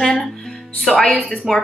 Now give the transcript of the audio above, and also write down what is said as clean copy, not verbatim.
So I use this more.